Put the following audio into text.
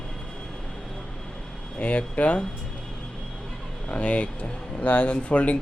এই একটা আর এই একটা লাইন ফোল্ডিং।